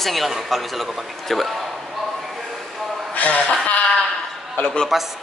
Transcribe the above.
Bisa ngilang loh kalau misalnya kau pakai. Coba. Kalau aku lepas.